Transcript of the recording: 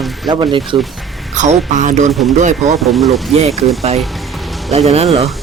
แล้วประเด็นคือเขาปาโดนผมด้วยเพราะว่าผมหลบแย่เกินไป หลังจากนั้นเหรอ